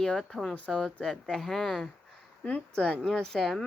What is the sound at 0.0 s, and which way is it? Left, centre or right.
Speech, centre.